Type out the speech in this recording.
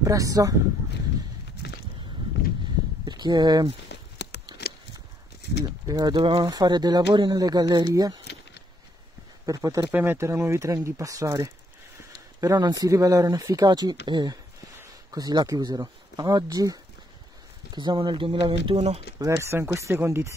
Soppressa perché dovevano fare dei lavori nelle gallerie per poter permettere ai nuovi treni di passare, però non si rivelarono efficaci e così la chiusero. Oggi, che siamo nel 2021, versa in queste condizioni.